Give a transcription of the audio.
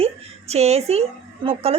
చేసి ముక్కలు.